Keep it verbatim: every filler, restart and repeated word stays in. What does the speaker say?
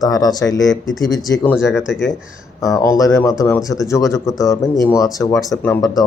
তারা চাইলে পৃথিবীর যে কোনো জায়গা থেকে অনলাইনের মাধ্যমে আমাদের সাথে যোগাযোগ করতে পারবেন। ইমো আছে, হোয়াটসঅ্যাপ নাম্বার দেওয়া।